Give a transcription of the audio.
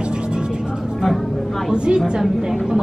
おじいちゃんみたいな。この。